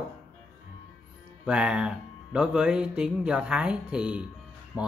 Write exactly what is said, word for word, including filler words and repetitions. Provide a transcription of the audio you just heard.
Và đối với tiếng Do Thái thì